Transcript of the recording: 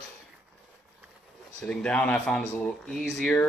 Sitting down I found is a little easier.